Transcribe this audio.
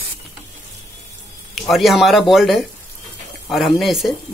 और ये हमारा बोल्ट है और हमने इसे।